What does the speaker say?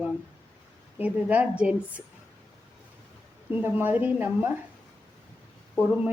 இதுதான் ஜென்ஸ். இந்த மாதிரி நம்ம பொறுமை.